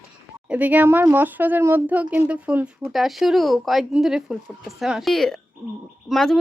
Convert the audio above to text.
এদিকে আমার মশরজের মধ্যেও কিন্তু ফুল ফুটা শুরু, কয়েকদিন ধরে ফুল ফুটতেছে। মাঝে।